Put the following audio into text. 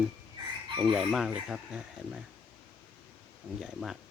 องค์ใหญ่มากเลยครับนะเห็นไหม องค์ใหญ่มาก